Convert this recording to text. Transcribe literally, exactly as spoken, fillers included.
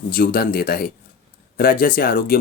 जीवदान देत आहे. राज्याचे आरोग्य.